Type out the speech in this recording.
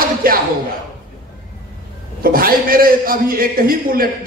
क्या होगा? तो भाई मेरे अभी एक ही बुलेट।